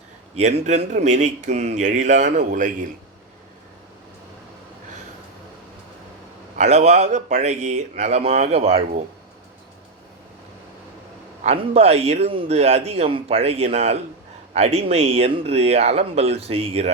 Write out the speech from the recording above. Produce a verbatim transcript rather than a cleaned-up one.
என்றென்றும் இனிக்கும் எழிலான உலகில் அளவாக பழகி நலமாக வாழ்வோம். அன்பாய் இருந்து அதிகம் பழகினால் அடிமை என்று அலம்பல் செய்கிறார்.